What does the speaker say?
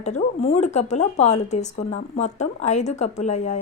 3 కప్పుల పాలు తీసుకున్నాం. మొత్తం 5 కప్పులు అయ్యాయి.